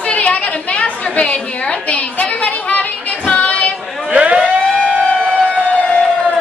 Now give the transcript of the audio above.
City, I gotta masturbate here. Thanks. Everybody having a good time? Yeah!